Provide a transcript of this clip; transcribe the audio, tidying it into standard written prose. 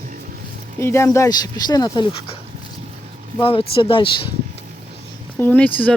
І йдемо далі. Пішли, Наталюшка. Бавиться далі. Полуниці.